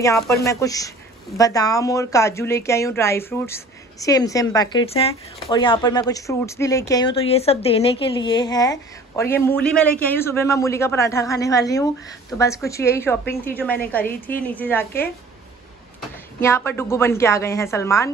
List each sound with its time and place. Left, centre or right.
0.0 s a woman's voice: centre
16.3 s speech: centre